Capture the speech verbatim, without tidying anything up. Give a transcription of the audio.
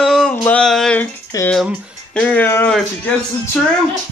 Like him. You know, if he gets the trim.